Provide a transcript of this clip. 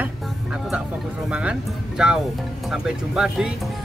Aku tak fokus rumangan. Ciao. Sampai jumpa di.